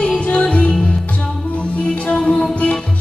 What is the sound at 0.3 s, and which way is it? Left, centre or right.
Music, left.